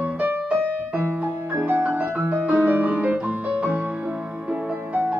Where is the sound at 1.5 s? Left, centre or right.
Right.